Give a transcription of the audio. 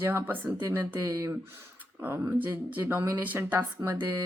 जेव्हापासून तिनं ते म्हणजे जे नॉमिनेशन टास्कमध्ये.